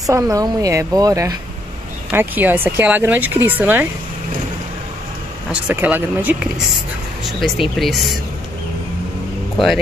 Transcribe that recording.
Só não, mulher, bora. Aqui, ó, isso aqui é lágrima de Cristo, não é? Acho que isso aqui é lágrima de Cristo. Deixa eu ver se tem preço.